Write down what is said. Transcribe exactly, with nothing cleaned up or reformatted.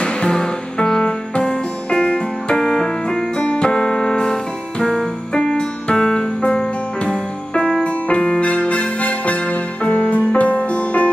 (no speech)